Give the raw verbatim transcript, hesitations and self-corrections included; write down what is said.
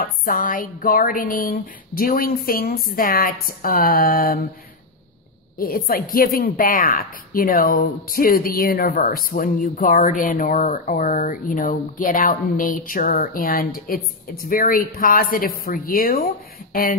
Outside, gardening, doing things that, um, it's like giving back, you know, to the universe when you garden or, or, you know, get out in nature. And it's, it's very positive for you and